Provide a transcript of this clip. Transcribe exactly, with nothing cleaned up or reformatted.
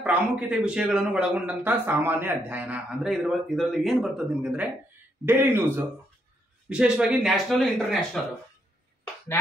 ಪ್ರಾಮುಖ್ಯತೆ ವಿಷಯಗಳನ್ನು ಒಳಗೊಂಡಂತ ಸಾಮಾನ್ಯ ಅಧ್ಯಯನ. ಅಂದ್ರೆ ಇದ್ರ ಇದರಲ್ಲಿ ಏನ್ ಬರ್ತದೆ ನಿಮ್ಗೆ ಅಂದ್ರೆ ಡೈಲಿ ನ್ಯೂಸ್, ವಿಶೇಷವಾಗಿ ನ್ಯಾಷನಲ್, ಇಂಟರ್ನ್ಯಾಷನಲ್.